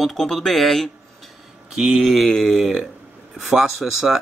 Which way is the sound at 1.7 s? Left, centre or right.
Centre.